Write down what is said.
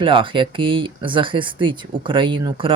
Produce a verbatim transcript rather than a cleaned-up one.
Шлях, який захистить Україну.